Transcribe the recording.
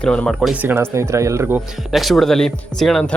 ಮಾಡ್ಕೊಳ್ಳಿ. ಸಿಗೋಣ ಸ್ನೇಹಿತರೆ, ಎಲ್ರಿಗೂ ನೆಕ್ಸ್ಟ್ ವಿಡಿಯೋದಲ್ಲಿ ಸಿಗೋಣ ಅಂತ.